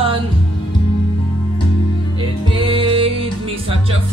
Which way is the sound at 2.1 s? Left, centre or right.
Centre.